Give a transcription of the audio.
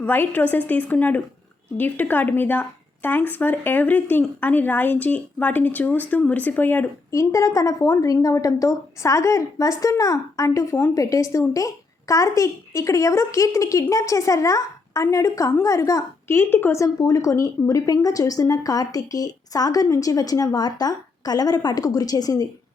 White roses తీసుకున్నాడు. Gift card మీద thanks for everything అని రాయించి వాటిని చూస్తూ మురిసిపోయాడు. ఇంతలో తన ఫోన్ రింగ్ అవటంతో సాగర్ వస్తున్నా అంటూ ఫోన్ పెట్టేస్తూ ఉంటే, కార్తీక్ ఇక్కడ ఎవరో కీర్తిని కిడ్నాప్ చేశారా అన్నాడు కంగారుగా. కీర్తి కోసం పూలు కొని మురిపెంగా చూస్తున్న కార్తీక్కి సాగర్ నుంచి వచ్చిన వార్త కలవరపాటుకు గురిచేసింది.